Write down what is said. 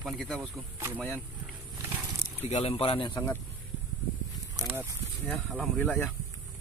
Depan kita bosku, lumayan 3 lemparan yang sangat sangat ya, alhamdulillah ya.